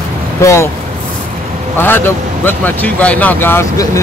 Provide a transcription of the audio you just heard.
So I had to brush my teeth right now, guys. Goodness.